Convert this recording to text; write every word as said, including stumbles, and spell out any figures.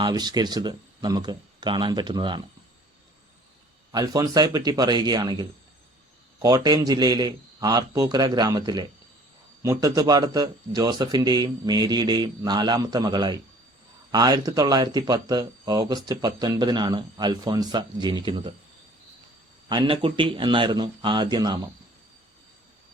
ആവിഷ്കരിച്ചത് നമുക്ക് കാണാൻ പറ്റുന്നതാണ്. അൽഫോൻസായെ പറ്റി പറയുകയാണെങ്കിൽ, കോട്ടയം ജില്ലയിലെ ആർപ്പൂക്കര ഗ്രാമത്തിലെ മുട്ടത്തുപാടത്ത് ജോസഫിന്റെയും മേരിയുടെയും നാലാമത്തെ മകളായി ആയിരത്തി തൊള്ളായിരത്തി പത്ത് ഓഗസ്റ്റ് പത്തൊൻപതിനാണ് അൽഫോൻസ ജനിക്കുന്നത്. അന്നക്കുട്ടി എന്നായിരുന്നു ആദ്യ നാമം.